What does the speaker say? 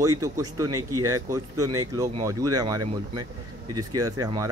वही तो कुछ तो नेकी है, कुछ तो नेक लोग मौजूद हैं हमारे मुल्क में कि जिसकी वजह से हमारा।